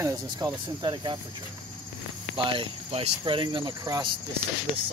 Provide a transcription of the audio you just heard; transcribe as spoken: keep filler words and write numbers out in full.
It's called a synthetic aperture. By, by spreading them across this, this.